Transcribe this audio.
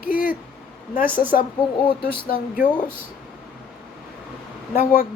Na sa 10 utos ng Diyos na huwag.